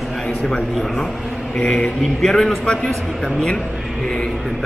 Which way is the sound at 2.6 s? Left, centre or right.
Centre.